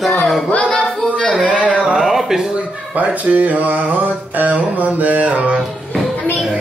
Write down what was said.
Eu vou dar fuga nela. Ó, partiu aonde é o Mandela. Amigo.